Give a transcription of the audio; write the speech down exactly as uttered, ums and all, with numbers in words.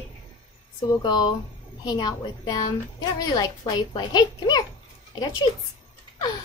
So we'll go hang out with them. They don't really like play, play. Hey, come here. I got treats.